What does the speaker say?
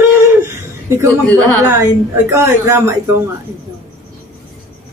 Ikaw Good magpa-blind. Ikaw, ay, drama, ikaw nga. Ikaw.